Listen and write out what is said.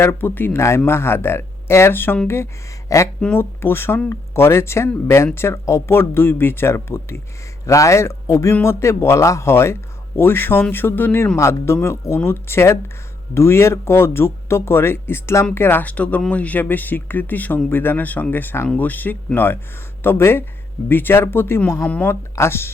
বিচারপতি নাইমা হায়দার। এর সঙ্গে একমত পোষণ করেছেন বেঞ্চের অপর দুই বিচারপতি। রায়ের অভিমতে বলা হয়, ওই সংশোধনীর মাধ্যমে অনুচ্ছেদ ২-এর ক যুক্ত করে ইসলামকে রাষ্ট্রধর্ম হিসেবে স্বীকৃতি সংবিধানের সঙ্গে সাংঘর্ষিক নয়। তবে বিচারপতি মোহাম্মদ।